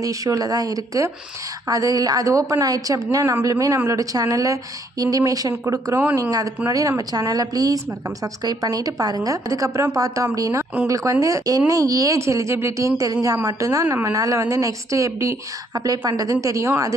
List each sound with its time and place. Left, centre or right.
0.0 s speech: right
15.7 s a woman's voice: right